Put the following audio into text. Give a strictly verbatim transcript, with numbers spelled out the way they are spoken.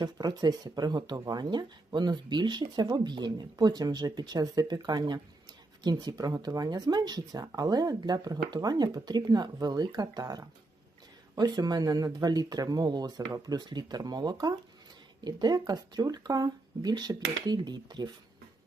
В процесі приготування воно збільшиться в об'ємі. Потім вже під час запікання в кінці приготування зменшиться, але для приготування потрібна велика тара. Ось у мене на два літри молозива плюс літр молока іде кастрюлька більше п'яти літрів.